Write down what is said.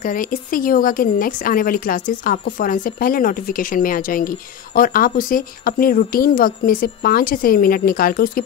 करें। इससे ये होगा कि नेक्स्ट आने वाली क्लासेस आपको फ़ौरन से पहले नोटिफिकेशन में आ जाएंगी और आप उसे अपने रूटीन वक्त में से 5 से 6 मिनट निकाल कर उसकी।